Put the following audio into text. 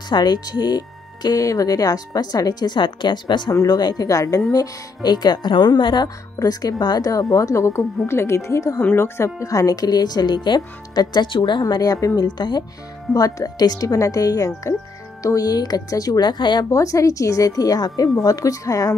6:30 के वगैरह आसपास, 6:30-7 के आसपास हम लोग आए थे गार्डन में, एक राउंड मारा और उसके बाद बहुत लोगों को भूख लगी थी तो हम लोग सब खाने के लिए चले गए। कच्चा चूड़ा हमारे यहाँ पे मिलता है, बहुत टेस्टी बनाते हैं ये अंकल। तो ये कच्चा चूड़ा खाया, बहुत सारी चीज़ें थी यहाँ पे, बहुत कुछ खाया हम।